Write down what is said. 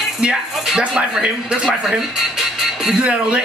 Yeah, that's life for him. That's life for him. We do that all day.